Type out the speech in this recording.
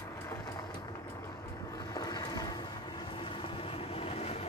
(no speech)